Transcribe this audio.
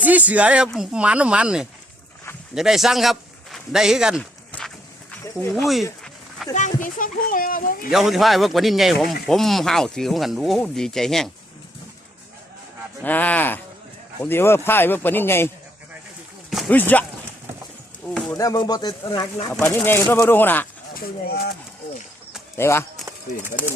สีเสือเลยครับ หมันมันนี่ อยากได้สั่งครับ ได้คือกัน อุ้ย สั่งสีชมพูเลยว่าบ่มี เดี๋ยวผมจะพาไปเบิ่งปลานิลใหญ่ ผมห้าวถือของกัน โอ้โห ดีใจแฮง ผมสิว่าพาไปเบิ่งปลานิลใหญ่ เฮ้ยยะ โอ้ แน่มึงบ่ติดหนักนะ เอาปลานิลใหญ่ขึ้นมาเบิ่งดูหัวหน้า ได้ปะ นี่ปลานิล